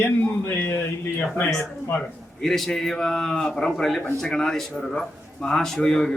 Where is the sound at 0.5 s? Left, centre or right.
Left.